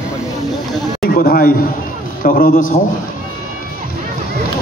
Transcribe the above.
बधाई टक्राउँदछौँ।